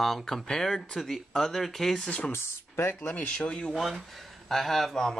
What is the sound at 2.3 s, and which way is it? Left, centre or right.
Speech, left.